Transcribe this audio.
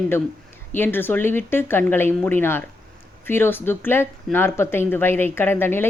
வேண்டும் என்று சொல்லிவிட்டு கண்களை மூடினார். ஃபிரோஸ் துக்ளக் 45 வயதை கடந்த நிலை.